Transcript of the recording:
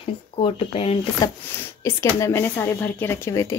Coat pant सब इसके अंदर मैंने सारे भर के रखे हुए थे।